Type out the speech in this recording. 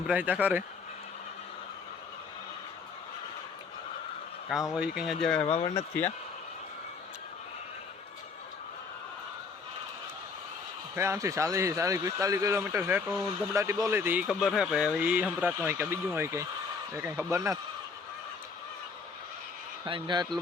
સંભળાય ખરે. કામ હોય કઈ હજી વાવર નથી થયા. આમથી 40 45 કિલોમીટર સેટું ધબડાટી બોલી હતી, એ ખબર છે. પણ હવે એ સંભળાતું હોય કે બીજું હોય કઈ, એ કઈ ખબર નથી. ખાઈને જાય એટલું.